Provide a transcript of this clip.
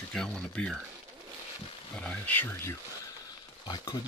A gallon of beer, but I assure you, I couldn't.